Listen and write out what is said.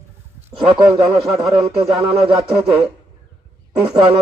সকল জনসাধারণকে জানানো যাচ্ছে যে তিস্তা।